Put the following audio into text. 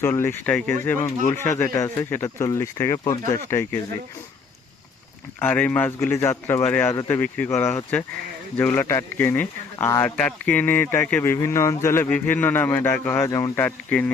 40 টাকা কেজি এবং গুলশা যেটা আছে সেটা 40 থেকে 50 টাকা কেজি। আর এই মাছগুলি যাত্রাবাড়ি আড়তে বিক্রি করা হচ্ছে, যেগুলো টাটকিনি। আর টাটকিনিটাকে বিভিন্ন অঞ্চলে বিভিন্ন নামে ডাকা হয়, যেমন টাটকিনি।